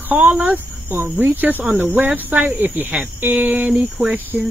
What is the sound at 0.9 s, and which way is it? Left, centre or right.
Speech, right.